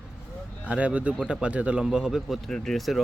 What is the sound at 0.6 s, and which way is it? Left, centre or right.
A man's voice, right.